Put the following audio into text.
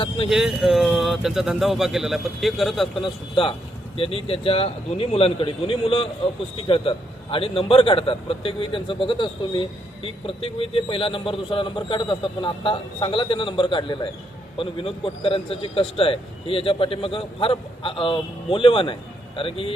हे त्यांचा धंदा उभा केलेला आहे. पण ते करत असताना सुद्धा त्यांनी त्याच्या दोन्ही मुलांकडे, दोन्ही मुलं कुस्ती खेळतात आणि नंबर काढतात. प्रत्येक वेळी त्यांचं बघत असतो मी की प्रत्येक वेळी ते पहिला नंबर, दुसरा नंबर काढत असतात. पण आता चांगला त्यांना नंबर काढलेला आहे. पण विनोद कोटकरांचं जे कष्ट आहे हे याच्या पाठीमागं फार मौल्यवान आहे, कारण की.